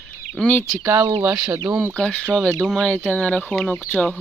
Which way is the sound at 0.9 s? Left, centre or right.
Right.